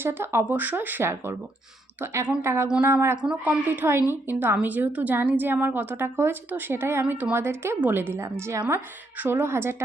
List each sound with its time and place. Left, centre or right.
0.0 s a woman's voice: right
1.1 s a woman's voice: right
2.4 s a woman's voice: right
3.4 s a woman's voice: right